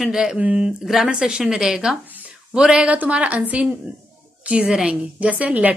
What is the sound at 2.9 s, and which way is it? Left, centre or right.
A woman's voice, right.